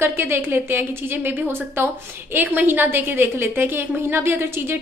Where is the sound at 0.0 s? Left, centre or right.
Right.